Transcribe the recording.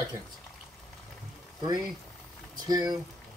Seconds. 3, 2,